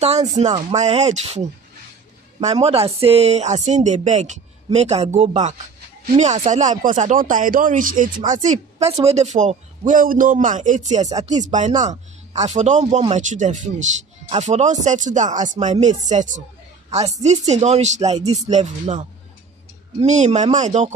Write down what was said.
Stands now, my head full. My mother say as im dey beg make I go back. Me as I like, because I don tire, I don reach 8. I see person wey dey for where no man 8 years, at least by now, I for don born my children finish. I for don settle down as my mate settle. As this thing don reach like this level now, me, my mind don.